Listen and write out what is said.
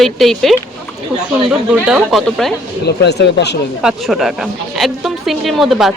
এই টাইপের খুব সুন্দর দুলটাও কত প্রায়? এগুলো প্রাইস থাকবে 500 টাকা। 500 টাকা। একদম সিম্পলের মধ্যে।